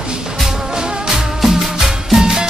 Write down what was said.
(no speech)